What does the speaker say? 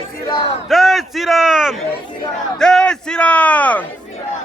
Jai Sriram, Jai Sriram.